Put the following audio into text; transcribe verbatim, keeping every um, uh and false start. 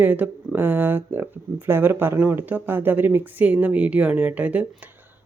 ഏത് ഫ്ലേവർ പറഞ്ഞു കൊടുത്തു. അപ്പോൾ അതവർ മിക്സ് ചെയ്യുന്ന വീഡിയോ ആണ് കേട്ടോ ഇത്.